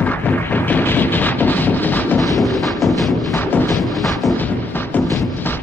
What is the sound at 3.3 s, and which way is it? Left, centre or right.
Artillery fire, left.